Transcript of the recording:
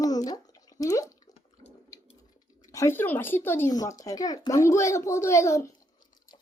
갈수록 맛있어지는 것 같아요. 망고에서 포도에서.